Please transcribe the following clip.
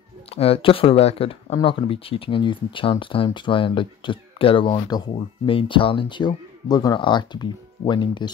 Just for the record, I'm not going to be cheating and using chance time to try and like just get around the whole main challenge here. We're going to actually be winning this.